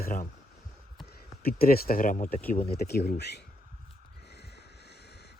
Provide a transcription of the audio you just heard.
Грам. Під 300 грам отакі вони, такі груші.